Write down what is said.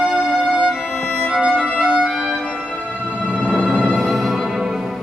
(no speech)